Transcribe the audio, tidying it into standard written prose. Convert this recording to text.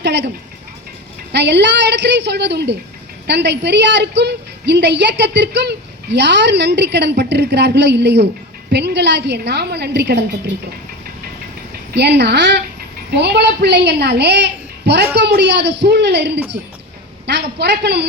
கழகம். நான் எல்லா இடத்துலையும் சொல்வது உண்டு, தந்தை பெரியாருக்கும் இந்த இயக்கத்திற்கும் யார் நன்றி கடன் பட்டிருக்கிறார்களோ இல்லையோ, பெண்களாகிய நாம நன்றி கடன் பட்டிருக்கிறோம். ஏன்னா பொம்பளை பிள்ளைங்கனாலே பிறக்க முடியாத சூழ்நிலை இருந்துச்சு. நாங்க பிறக்கணும்னா.